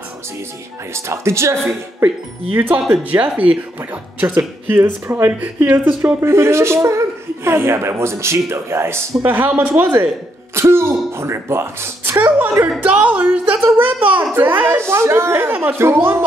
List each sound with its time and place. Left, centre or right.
0.9 s speech: right
2.0 s speech: right
12.2 s speech: right